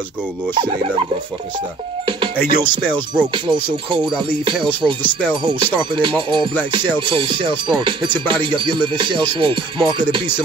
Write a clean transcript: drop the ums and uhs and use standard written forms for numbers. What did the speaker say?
Let's go, Lord. Shit ain't never gonna fucking stop. Hey, yo, spells broke, flow so cold, I leave hell's froze. The spell hole, stomping in my all black shell toe, shell strong. Hit your body up, you're living shell swole. Mark of the beast.